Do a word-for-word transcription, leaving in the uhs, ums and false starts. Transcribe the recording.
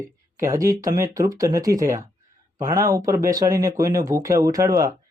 કે હજી તમે તૃપ્ત નથી થયા. ભાણા ઉપર બેસાડીને કોઈને ભૂખ્યા ઉઠાડવા.